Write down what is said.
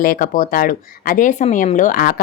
లేకపోతాడు. అదే సమయంలో.